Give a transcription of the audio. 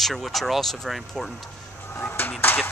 Which are also very important. I think we need to get